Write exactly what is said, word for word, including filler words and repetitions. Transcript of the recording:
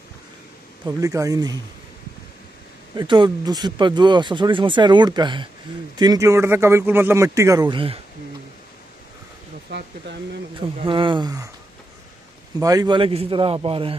Public आई नहीं। एक तो दूसरी पर सबसे बड़ी समस्या रोड का है, तीन किलोमीटर तक का बिल्कुल मतलब मिट्टी का रोड है। बरसात के टाइम में तो हाँ, बाइक वाले किसी तरह आ पा रहे हैं।